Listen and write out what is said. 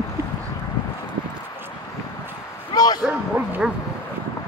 Los!